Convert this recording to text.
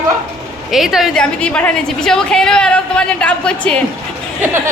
এই তো আমি দিয়ে পাঠিয়ে নিয়েছি। পিসবাবু খেয়ে নেবে আর তোমার জন্য ডাব করছে।